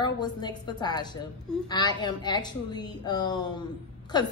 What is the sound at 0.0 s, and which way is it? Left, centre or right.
A woman's voice, centre.